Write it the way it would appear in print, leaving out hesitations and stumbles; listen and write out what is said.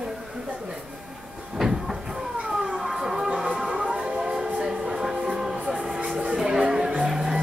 見たくない。